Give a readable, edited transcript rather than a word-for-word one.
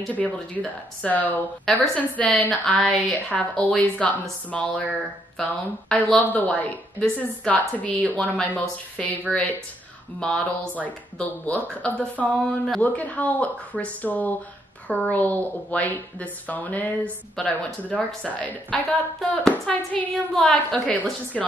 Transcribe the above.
To be able to do that. So ever since then, I have always gotten the smaller phone. I love the white. This has got to be one of my most favorite models, like the look of the phone. Look at how crystal pearl white this phone is, but I went to the dark side. I got the titanium black. Okay, let's just get on.